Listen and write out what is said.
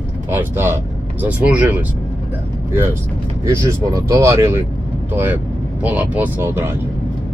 Pa šta, zaslužili smo. Da. Jest. Išli smo, natovarili, to je pola posla odrađeno.